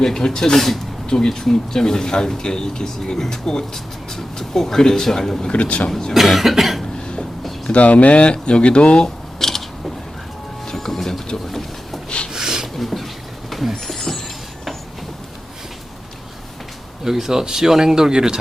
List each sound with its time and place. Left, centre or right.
0.0 s speech: centre
5.5 s speech: left
6.1 s cough: centre
7.7 s speech: left
9.4 s mechanisms: centre
10.7 s train: centre
12.0 s a sound: left
12.3 s a sound: centre
12.7 s beatboxing: centre
13.5 s a sound: centre
17.0 s speech: centre